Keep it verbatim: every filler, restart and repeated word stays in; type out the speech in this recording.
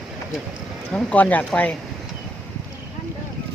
น้องกรอยากไป